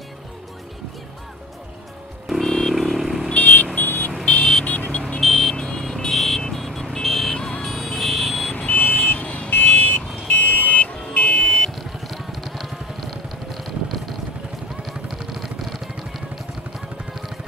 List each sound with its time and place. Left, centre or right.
2.4 s vehicle: centre
2.7 s vehicle: centre
3.3 s vehicle: left
4.3 s vehicle: left
5.2 s vehicle: centre
7.3 s music: centre
7.6 s vehicle: centre
8.5 s car alarm: left
11.0 s car alarm: left
11.8 s vehicle: centre
15.3 s vehicle: centre